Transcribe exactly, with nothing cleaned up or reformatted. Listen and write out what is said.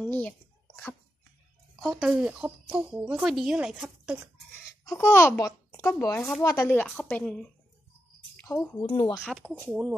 เงียบครับ เขาตือเขาเขาหูไม่ค่อยดีเท่าไหร่ครับตึเขาก็บอกก็บอกนะครับว่าตะเลือเขาเป็น เขาหูหนวกครับเขาหูหนวก